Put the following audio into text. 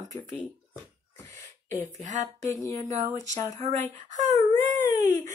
Your feet. If you're happy and you know it, shout hooray, hooray!